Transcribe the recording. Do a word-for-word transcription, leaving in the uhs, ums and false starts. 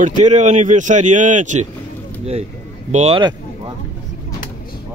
Porteiro é o aniversariante. E aí? Bora. Bora.